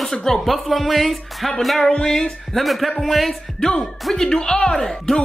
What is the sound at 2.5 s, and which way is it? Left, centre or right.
Speech, centre.